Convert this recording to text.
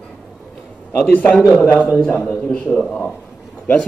然后第三个和大家分享的就是元。